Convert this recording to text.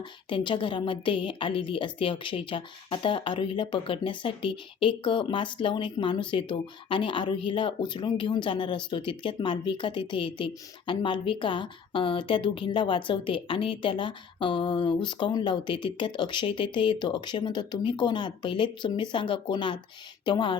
त्यांच्या घरामध्ये आलेली असते अक्षयच्या. आता आरोहीला पकडण्यासाठी एक मास्क लावून एक माणूस येतो आणि आरोहीला उचलून घेऊन जाणार असतो. तितक्यात मालविका तेथे येते आणि मालविका त्या दोघींना वाचवते आणि त्याला हुसकावून लावते. तितक्यात अक्षय तेथे येतो. अक्षय म्हणतो, तुम्ही कोण आहात? पहिले तुम्ही सांगा कोण आहात. तेव्हा.